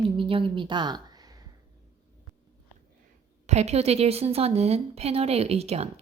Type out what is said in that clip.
유민영입니다. 발표드릴 순서는 패널의 의견,